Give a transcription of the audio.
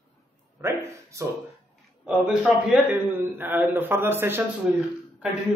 Right? So we'll stop here. In the further sessions, we'll continue.